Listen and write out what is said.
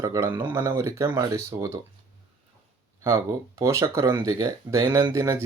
ಗಳನ್ನು ಮನವರಿಕೆ ಮಾಡಿಸುವುದು ಹಾಗೂ ಪೋಷಕರೊಂದಿಗೆ ದೈನಂದಿನ.